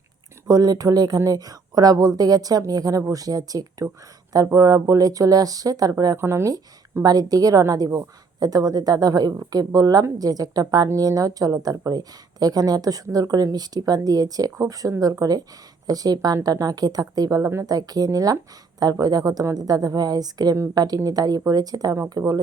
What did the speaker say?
বললে ঠলে এখানে ওরা বলতে গেছে, আমি এখানে বসে আছি একটু। তারপর ওরা বলে চলে আসছে। তারপরে এখন আমি বাড়ির দিকে রওনা দিব। তাই তোমাদের দাদাভাইকে বললাম যে একটা পান নিয়ে নাও, চলো। তারপরে তো এখানে এত সুন্দর করে মিষ্টি পান দিয়েছে, খুব সুন্দর করে। তো সেই পানটা না খেয়ে থাকতেই পারলাম না, তাই খেয়ে নিলাম। তারপরে দেখো তোমাদের দাদাভাই আইসক্রিম বাটি নিয়ে দাঁড়িয়ে পড়েছে। তাই আমাকে বললো।